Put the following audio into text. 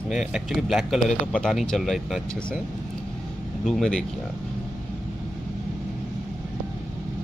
में actually black colour है तो पता नहीं चल रहा है इतना अच्छे से। ब्लू में देखिए आप।